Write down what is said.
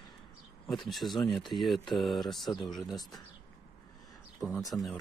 В этом сезоне эта рассада уже даст полноценный урожай.